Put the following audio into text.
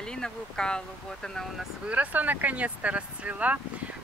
Малиновую каллу. Вот она у нас выросла, наконец-то расцвела.